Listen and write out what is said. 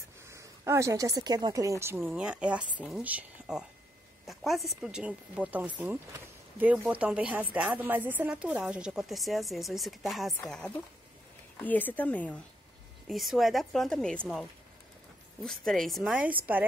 Ó, gente, essa aqui é de uma cliente minha, é a Cindy, ó. Tá quase explodindo o botãozinho. Veio o botão bem rasgado, mas isso é natural, gente, acontecer às vezes. Isso aqui tá rasgado. E esse também, ó. Isso é da planta mesmo, ó. Os três, mas parece.